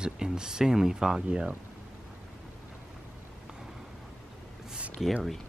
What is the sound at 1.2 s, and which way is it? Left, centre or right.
Speech, right.